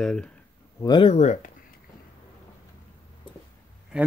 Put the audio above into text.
Let it rip. And